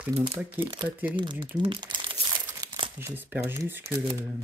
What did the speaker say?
Mon pack est pas terrible du tout. J'espère juste que le.